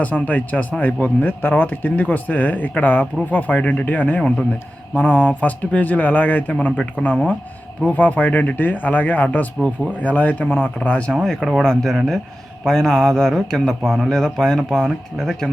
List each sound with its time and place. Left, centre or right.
0.0 s speech: left
11.1 s a man's voice: centre
11.3 s speech: centre
11.6 s a man's voice: centre